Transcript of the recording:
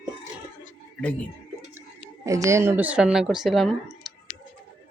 এটা কি? এই যে নুডলস রান্না করছিলাম।